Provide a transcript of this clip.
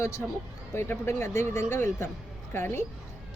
వచ్చాము, పోయేటప్పుడు అదే విధంగా వెళ్తాం. కానీ.